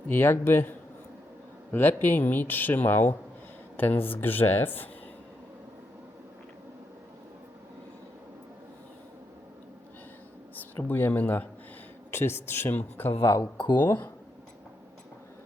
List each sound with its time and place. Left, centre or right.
0.1 s speech: left
10.8 s speech: left
13.2 s speech: left
13.7 s speech: left